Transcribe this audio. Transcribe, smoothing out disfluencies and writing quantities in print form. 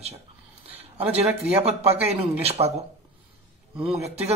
છે. અને જેના ક્રિયાપદ પાકા એનું ઇંગ્લિશ પાકું. હું વ્યક્તિગત.